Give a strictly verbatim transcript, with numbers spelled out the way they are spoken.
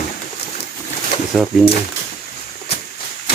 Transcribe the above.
Masarap din yan.